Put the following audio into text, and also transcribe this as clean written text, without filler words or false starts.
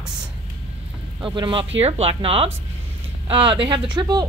Open them up here, black knobs. They have the triple